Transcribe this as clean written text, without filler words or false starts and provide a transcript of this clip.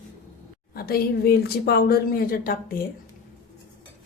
आता ही वेलची पावडर मी याच्यात टाकते.